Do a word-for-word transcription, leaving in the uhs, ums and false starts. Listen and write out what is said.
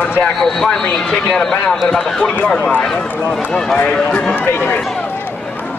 Tackle finally taken out of bounds at about the forty-yard line by a group of Patriots.